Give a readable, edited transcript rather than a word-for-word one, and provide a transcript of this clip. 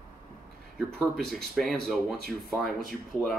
Your purpose expands though once you pull it out.